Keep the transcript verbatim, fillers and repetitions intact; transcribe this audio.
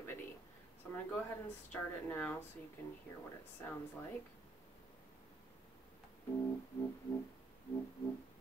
So I'm gonna go ahead and start it now so you can hear what it sounds like.